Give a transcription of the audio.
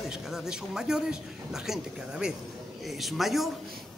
Cada vez son mayores, la gente cada vez es mayor.